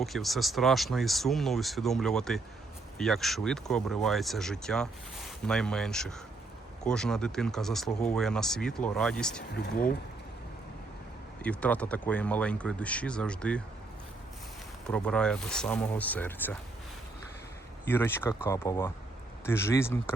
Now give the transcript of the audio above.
Років. Це страшно і сумно усвідомлювати, як швидко обривається життя найменших. Кожна дитинка заслуговує на світло, радість, любов. І втрата такої маленької душі завжди пробирає до самого серця. Ірочка Капова. Ты жизнь.